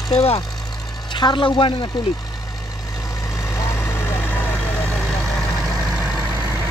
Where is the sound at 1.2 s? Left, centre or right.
Left.